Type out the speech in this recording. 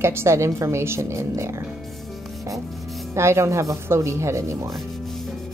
Sketch that information in there. Okay. Now I don't have a floaty head anymore.